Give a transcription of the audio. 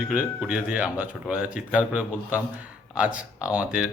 করে পরিয়ে দিয়ে আমরা ছোটোবেলায় চিৎকার করে বলতাম, আজ আমাদের।